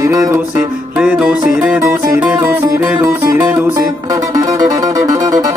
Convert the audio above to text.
Re, do, si, re, do, si, re, do, si, re, do, si, re, do, si, re, do, si.